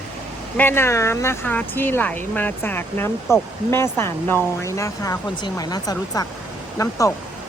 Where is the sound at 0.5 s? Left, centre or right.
Centre.